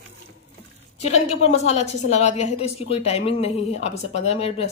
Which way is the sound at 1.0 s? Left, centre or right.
Left.